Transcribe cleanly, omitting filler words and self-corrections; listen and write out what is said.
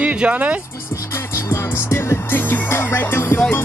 You, Johnny?